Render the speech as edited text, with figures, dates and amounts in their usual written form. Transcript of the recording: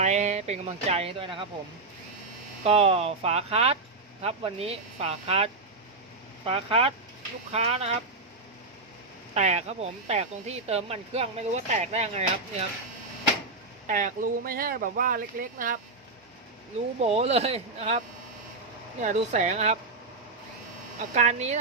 เป็นกำลังใจให้ด้วยนะครับผม ก็ฝาคลัตช์ครับวันนี้ฝาคลัตช์ลูกค้านะครับ แตกครับผมแตกตรงที่เติมมันเครื่องไม่รู้ว่าแตกได้ไงครับเนี่ยครับ แตกรูไม่ใช่แบบว่าเล็ก ๆนะครับ รูโบเลยนะครับ เนี่ยดูแสงนะครับ อาการนี้